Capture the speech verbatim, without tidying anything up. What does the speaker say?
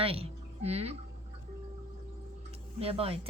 หืม เลียบ่อย